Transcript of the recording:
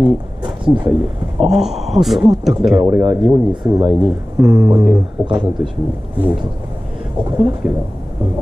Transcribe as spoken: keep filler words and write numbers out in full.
に住んでた家。ああ、そうだったっけ。だから俺が日本に住む前に、うんこうやってお母さんと一緒に日本来た時、ここだっけな。